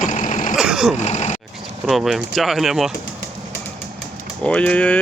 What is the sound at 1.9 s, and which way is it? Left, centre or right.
Speech, centre.